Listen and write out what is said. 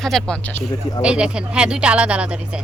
1050। এটা কি আলাদা? এই দেখেন, হ্যাঁ, দুইটা আলাদা আলাদা ডিজাইন।